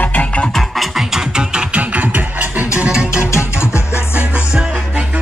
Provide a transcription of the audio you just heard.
Desce no chão.